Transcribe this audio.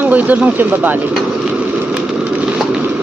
Gui tu lhung chim ba bali.